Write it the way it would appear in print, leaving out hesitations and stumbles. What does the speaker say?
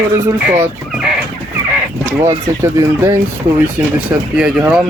Результат. 21 день, 185 грам.